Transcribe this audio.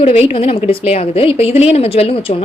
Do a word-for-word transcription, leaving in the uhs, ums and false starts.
Wait வந்து நமக்கு display ஆகுது. இப்போ இதுலேயே நம்ம ஜுவல்லும் வச்சோம்னா.